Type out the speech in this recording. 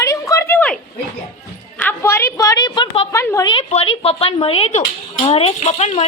પરી હું કરતી હોય? આ પરી પરી પણ પપ્પાને મળી, પરી પપ્પાને મળી તું હરેશ પપ્પાને મળી.